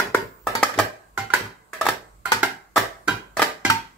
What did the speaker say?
(no speech)